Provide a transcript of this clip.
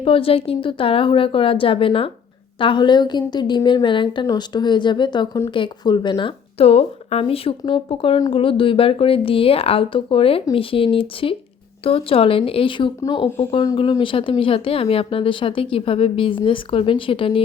পর্যায়ে কিন্তু তাড়াহুড়া করা যাবে না, তাহলেও কিন্তু ডিমের মেরাংটা নষ্ট হয়ে যাবে, তখন কেক ফুলবে না। তো আমি শুকনো উপকরণগুলো দুইবার করে দিয়ে আলতো করে মিশিয়ে নিচ্ছি। তো চলেন এই শুকনো উপকরণগুলো মেশাতে মেশাতে আমি আপনাদের সাথে কিভাবে বিজনেস করবেন সেটা নিয়ে।